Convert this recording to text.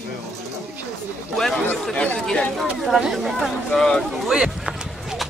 Ouais, vaut mieux prévenir que guérir. Oui.